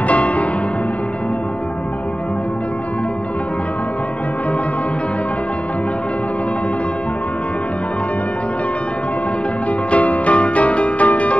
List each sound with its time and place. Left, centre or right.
0.1 s music: left
9.8 s music: left